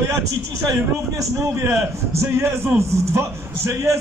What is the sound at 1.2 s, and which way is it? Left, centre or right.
A man's voice, right.